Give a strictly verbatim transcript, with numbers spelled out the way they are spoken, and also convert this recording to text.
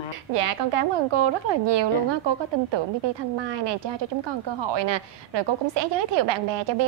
Dạ, con cảm ơn cô rất là nhiều luôn á. Cô có tin tưởng bê bê Thanh Mai này, trao cho chúng con cơ hội nè. Rồi cô cũng sẽ giới thiệu bạn bè cho.